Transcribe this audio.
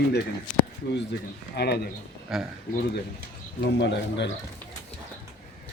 দেখেন, লুজ দেখেন, আড়া দেখেন। হ্যাঁ। গরু দেখেন, লম্বা দেখেন গাড়ি।